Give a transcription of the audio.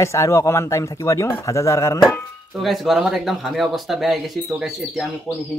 আৰু অকণমান টাইম থাকিব দিওঁ ভাজা যোৱাৰ কাৰণে। তো গাইছ, গৰমত একদম ঘামি অৱস্থা বেয়া হৈ গৈছে। তো গাইছ, এতিয়া আমি কণীখিনি।